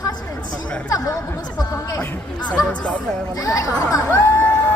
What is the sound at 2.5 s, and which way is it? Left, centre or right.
Speech, centre.